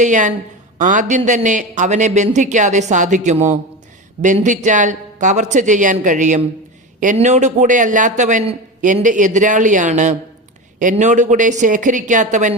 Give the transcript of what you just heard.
ചെയ്യാൻ ആദ്യം തന്നെ അവനെ ബന്ധിക്കാതെ സാധിക്കുമോ? ബന്ധിച്ചാൽ കവർച്ച ചെയ്യാൻ കഴിയും. എന്നോട് കൂടെ അല്ലാത്തവൻ എന്റെ എതിരാളിയാണ്. എന്നോടുകൂടെ ശേഖരിക്കാത്തവൻ.